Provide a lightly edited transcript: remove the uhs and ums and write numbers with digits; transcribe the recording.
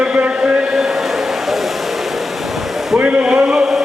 పోయిన వాళ్ళు.